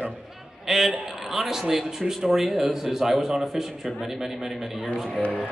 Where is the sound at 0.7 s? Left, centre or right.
Centre.